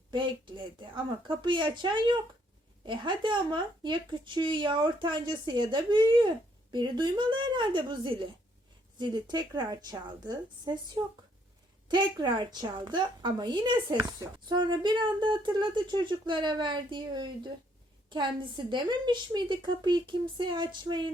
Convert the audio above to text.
Bekledi ama kapıyı açan yok. E hadi ama ya küçüğü ya ortancası ya da büyüğü. Biri duymalı herhalde bu zili. Zili tekrar çaldı, ses yok. Tekrar çaldı ama yine ses yok. Sonra bir anda hatırladı çocuklara verdiği öğüdü. Kendisi dememiş miydi kapıyı kimseye açmayın?